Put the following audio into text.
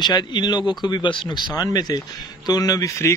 शायद इन लोगों को भी बस नुकसान में थे तो उन्होंने भी फ्री।